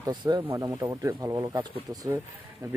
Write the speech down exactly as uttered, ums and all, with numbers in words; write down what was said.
করতেছে, ময়না মোটামুটি ভালো ভালো কাজ করতেছে।